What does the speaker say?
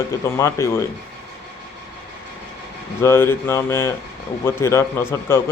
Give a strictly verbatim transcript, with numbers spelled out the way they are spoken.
બાકી તો માટી હોય. જો આવી રીતના અમે ઉપરથી રાખનો છંટકાવ.